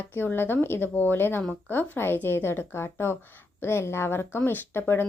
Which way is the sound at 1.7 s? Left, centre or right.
Left.